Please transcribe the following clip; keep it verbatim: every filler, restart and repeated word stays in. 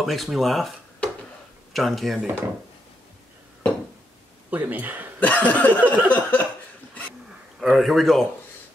What makes me laugh? John Candy. Look at me. All right, here we go.